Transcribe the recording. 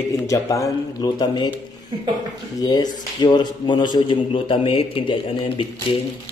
In Japan, glutamate. Yes, pure monosodium glutamate, hindi ano yan, bitchin.